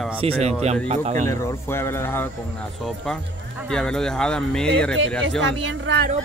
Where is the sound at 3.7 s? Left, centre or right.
Centre.